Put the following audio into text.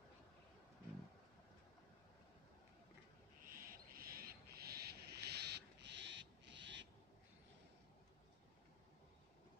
(no speech)